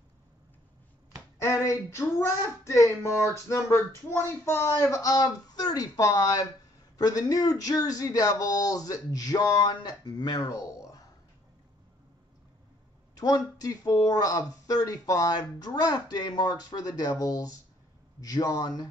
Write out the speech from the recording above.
And a draft day marks number 25 of 35 for the New Jersey Devils, Jon Merrill. 24 of 35 draft day marks for the Devils, Jon